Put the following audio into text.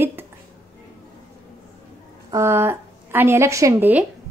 An election day.